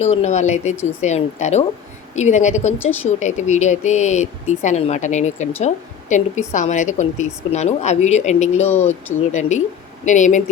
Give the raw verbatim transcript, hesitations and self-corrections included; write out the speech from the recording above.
ఉన్న వాళ్ళైతే చూసే ఉంటారు. ఈ విధంగా అయితే కొంచెం షూట్ అయితే వీడియో అయితే తీసానమాట. నేను ఇక్కడ నుంచో టెన్ రూపీస్ సామాన్ అయితే కొన్ని తీసుకున్నాను. ఆ వీడియో ఎండింగ్లో చూడండి నేను ఏమేమి.